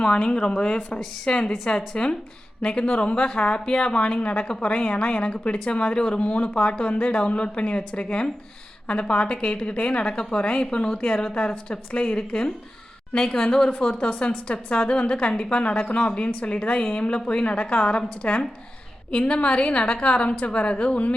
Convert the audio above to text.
Morning ரொம்பவே ஃப்ரெஷ்ஷாக எந்திரிச்சாச்சு. இன்றைக்கி வந்து ரொம்ப ஹாப்பியாக மார்னிங் நடக்க போகிறேன். ஏன்னா எனக்கு பிடிச்ச மாதிரி ஒரு 3 பாட்டு வந்து டவுன்லோட் பண்ணி வச்சுருக்கேன். அந்த பாட்டை கேட்டுக்கிட்டே நடக்க போகிறேன். இப்போ 166 ஸ்டெப்ஸில் இருக்குது. இன்றைக்கி வந்து ஒரு 4000 ஸ்டெப்ஸாவது வந்து கண்டிப்பாக நடக்கணும் அப்படின்னு சொல்லிட்டு தான் எய்மில் போய் நடக்க ஆரம்பிச்சிட்டேன். இந்த மாதிரி நடக்க ஆரம்பித்த பிறகு உண்மை.